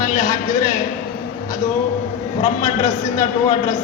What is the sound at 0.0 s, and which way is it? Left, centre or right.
Speech, centre.